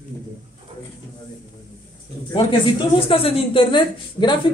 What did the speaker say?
Porque si tú buscas en internet gráfico.